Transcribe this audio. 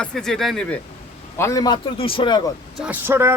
আজকে যেটাই নেবে অনলি মাত্র 200 টাকা গজ, 400 টাকা।